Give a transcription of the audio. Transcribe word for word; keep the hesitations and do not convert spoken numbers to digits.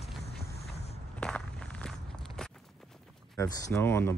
Have snow on the